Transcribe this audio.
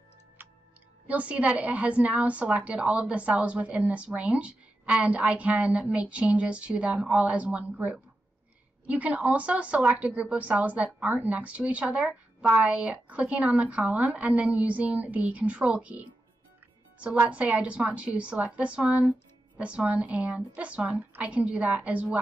You'll see that it has now selected all of the cells within this range, and I can make changes to them all as one group. You can also select a group of cells that aren't next to each other by clicking on the column and then using the Control key. So let's say I just want to select this one, this one, and this one. I can do that as well.